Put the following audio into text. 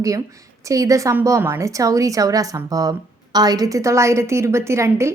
ചെയ്ത സംഭവമാണ് ചൗരി ചൗര സംഭവം. 1922-ൽ.